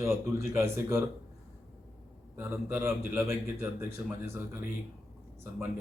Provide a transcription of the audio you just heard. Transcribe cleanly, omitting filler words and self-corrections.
अतुलजी काळसेकर, त्यानंतर जिल्हा बँकेचे अध्यक्ष माझे सहकारी सन्माननीय.